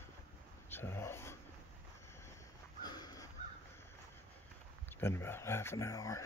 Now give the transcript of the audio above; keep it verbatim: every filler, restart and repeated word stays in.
So it's been about half an hour.